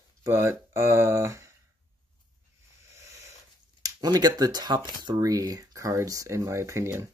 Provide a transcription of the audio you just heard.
But, let me get the top 3 cards in my opinion.